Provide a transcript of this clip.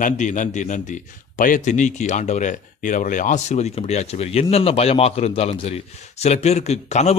நன்றி, நன்றி, நன்றி. பயத்தை நீக்கி ஆண்டவரே நீர் அவர்களை ஆசீர்வதிக்க முடியாச்சு. என்னென்ன பயமாக இருந்தாலும் சரி, சில பேருக்கு கனவு.